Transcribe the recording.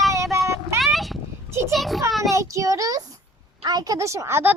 Beraber çiçek soğanı ekiyoruz. Arkadaşım Ada.